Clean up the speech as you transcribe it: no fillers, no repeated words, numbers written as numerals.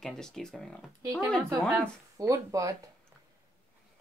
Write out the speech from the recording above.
Can just keep coming on. He can also have food, but.